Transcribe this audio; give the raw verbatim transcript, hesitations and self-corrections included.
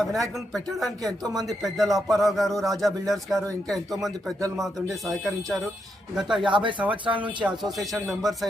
వినాయకుని పెట్టడానికి ఎంతో మంది పెద్దలు, అప్పారావు గారు, రాజా బిల్డర్స్ గారు, ఇంకా ఎంతో మంది పెద్దలు మాతో ఉండి సహకరించారు. గత యాభై సంవత్సరాల నుంచి అసోసియేషన్ మెంబర్స్.